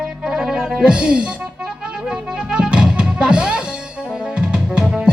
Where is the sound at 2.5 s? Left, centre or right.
Centre.